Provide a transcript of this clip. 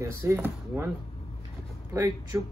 You see, one plate, chup.